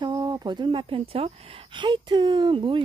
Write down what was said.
버들마 편처 하여튼 물.